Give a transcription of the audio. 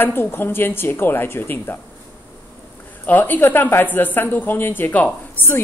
度空间结构来决定的。而一个蛋白质的三度空间结构是。